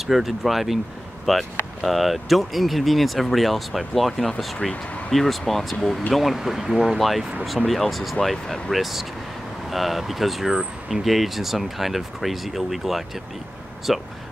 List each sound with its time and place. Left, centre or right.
0.0 s speech: centre